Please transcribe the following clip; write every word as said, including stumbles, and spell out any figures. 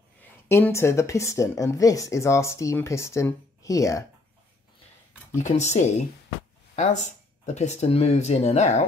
into the piston, and this is our steam piston here. You can see as the piston moves in and out,